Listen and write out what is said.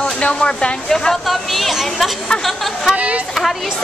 No more bank. You photo me, I'm not. How do you